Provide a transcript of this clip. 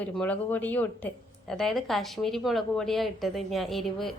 കുരുമുളക് പൊടിയും ഇട്ട്, അതായത് കാശ്മീരി മുളക് പൊടിയാണ് ഇട്ടത് ഞാൻ എരിവ്.